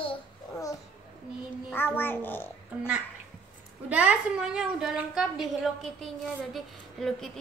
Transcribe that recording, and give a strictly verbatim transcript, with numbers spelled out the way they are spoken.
Ini, ini tuh kena. Udah semuanya udah lengkap di Hello Kitty-nya. Jadi Hello Kitty.